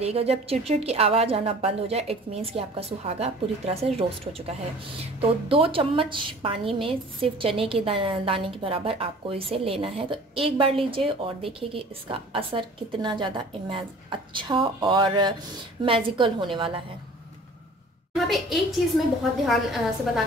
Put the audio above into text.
जब चिटचिट की आवाज़ आना बंद हो जाए, it means कि आपका सुहागा पूरी तरह से रोस्ट हो चुका है। तो 2 चम्मच पानी में सिर्फ चने के दाने के बराबर आपको इसे लेना है। तो एक बार लीजिए और देखिए कि इसका असर कितना ज़्यादा अच्छा और मैजिकल होने वाला है। यहाँ पे एक चीज़ मैं बहुत ध्यान से बताना।